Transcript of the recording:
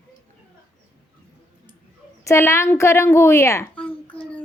चला अंक रंगवूया.